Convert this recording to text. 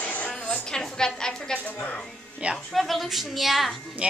I don't know. I kind of forgot. I forgot the word. Yeah. Revolution, yeah. Yeah.